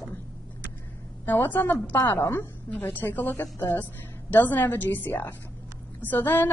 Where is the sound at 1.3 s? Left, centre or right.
Left.